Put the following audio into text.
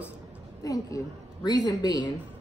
Thank you. Reason being,